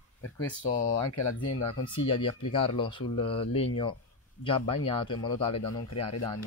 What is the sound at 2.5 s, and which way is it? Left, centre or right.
Speech, centre.